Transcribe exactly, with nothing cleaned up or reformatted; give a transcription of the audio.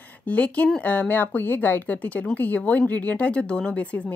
लेकिन आ, मैं आपको ये गाइड करती चलूँ कि ये वो इंग्रेडिएंट है जो दोनों बेसिस में।